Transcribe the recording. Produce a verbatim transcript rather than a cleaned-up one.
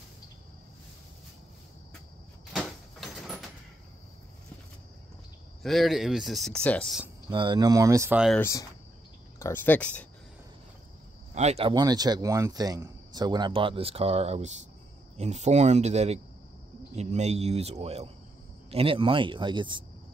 So there it is. It was a success. Uh, no more misfires. Car's fixed. I, I wanna check one thing. So when I bought this car, I was informed that it, it may use oil. And it might. Like, it's